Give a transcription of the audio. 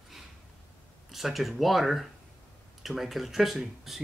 such as water, to make electricity.